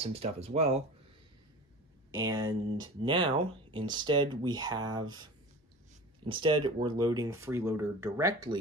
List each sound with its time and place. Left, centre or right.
0.0 s speech: centre
2.1 s speech: centre